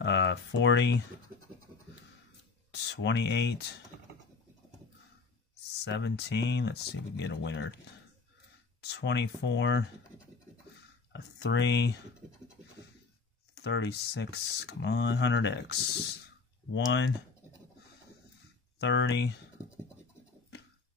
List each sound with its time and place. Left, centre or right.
0.0 s speech: left
2.7 s speech: left
5.6 s speech: left
8.8 s speech: left
11.1 s speech: left
13.6 s speech: left
18.8 s speech: left